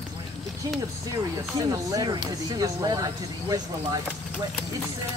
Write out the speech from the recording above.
The king of Syria sent a letter to the Israelites threatening. It said,